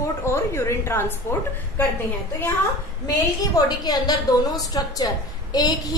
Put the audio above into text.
और urine transport करते हैं। तो यहाँ मेल की बॉडी के अंदर दोनों स्ट्रक्चर एक ही।